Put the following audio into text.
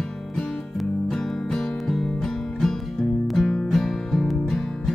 (no speech)